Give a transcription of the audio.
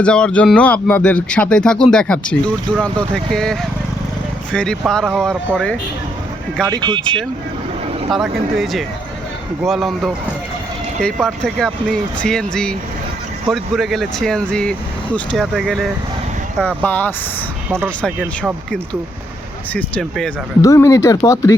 যাওয়ার জন্য আপনাদের সাথেই থাকুন, দেখাচ্ছি। দূর দূরান্ত থেকে ফেরি পার হওয়ার পরে গাড়ি খুঁজছেন তারা কিন্তু এই যে গোয়ালন্দ এই পার থেকে আপনি সিএনজি, ফরিদপুরে গেলে সিএনজি, কুষ্টিয়াতে গেলে বাস, মোটরসাইকেল সব কিন্তু সিস্টেম পেয়ে যাবেন। 2 মিনিটের পথ।